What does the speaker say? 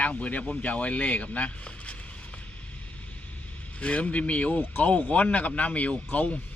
างปืนเดี๋ยวผมจะเอาไว้เล่ครับนะ เริ่มที่มีโอเกาก่อนนะครับนะมีโอเกา